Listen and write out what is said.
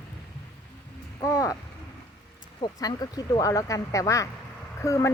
ก็ หกชั้นก็คิดดูเอาแล้วกัน แต่ว่าคือมัน